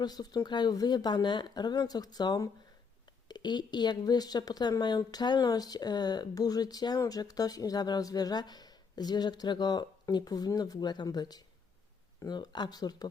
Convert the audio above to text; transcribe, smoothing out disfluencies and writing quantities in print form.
Prostu w tym kraju wyjebane, robią co chcą i jakby jeszcze potem mają czelność burzyć się, że ktoś im zabrał zwierzę, zwierzę, którego nie powinno w ogóle tam być. No absurd po